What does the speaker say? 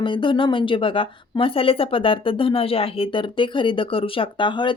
धन म्हणजे बघा मसाल्याचा पदार्थ धन जे आहे तर ते खरेदी करू शकता. हळद.